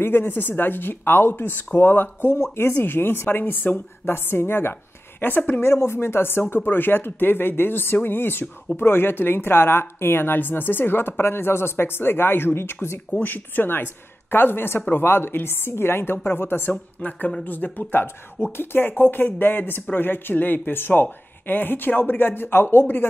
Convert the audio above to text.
A necessidade de autoescola como exigência para a emissão da CNH. Essa é a primeira movimentação que o projeto teve aí desde o seu início. O projeto ele entrará em análise na CCJ para analisar os aspectos legais, jurídicos e constitucionais. Caso venha a ser aprovado, ele seguirá então para votação na Câmara dos Deputados. Qual que é a ideia desse projeto de lei, pessoal? É retirar a obrigatoriedade